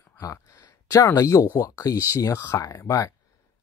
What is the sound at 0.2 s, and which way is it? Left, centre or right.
Speech, left.